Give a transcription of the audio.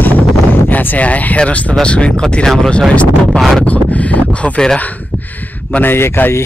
यहाँ चाहिँ आएँ। हेर्नुहोस् त दर्शक, कति राम्रो छ यस्तो पहाड खोपेर बनाइएका यी।